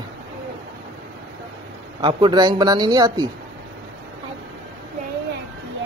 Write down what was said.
आपको ड्राइंग बनानी नहीं आती? नहीं आती है।